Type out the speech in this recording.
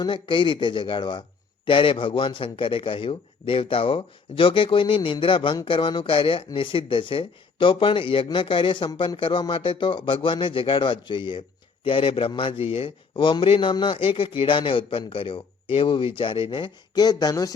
કઈ રીતે જગાડવા? ત્યારે ભગવાન શંકરે કહ્યું, દેવતાઓ, જો કે કોઈની નિંદ્રા ભંગ કરવાનું કાર્ય નિષિદ્ધ છે, તો પણ યજ્ઞ કાર્ય સંપન્ન કરવા માટે તો ભગવાનને જગાડવા જ જોઈએ. ત્યારે બ્રહ્માજીએ વમરી નામના એક કીડાને ઉત્પન્ન કર્યો, એવું વિચારીને કે ધનુષ્ય.